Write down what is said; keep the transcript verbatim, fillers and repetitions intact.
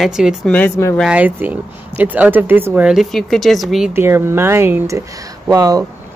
At you, it's mesmerizing. It's out of this world. If you could just read their mind. Wow.